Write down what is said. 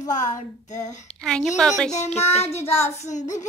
Vardı. Aynı babası Yine de gibi. Macerasında.